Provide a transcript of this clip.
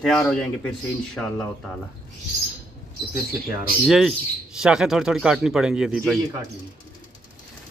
तैयार हो जाएंगे फिर से इंशाअल्लाह ताला, ये फिर से तैयार हो। ये शाखें थोड़ी थोड़ी काटनी पड़ेंगी अदीब भाई। ये काट लेंगे।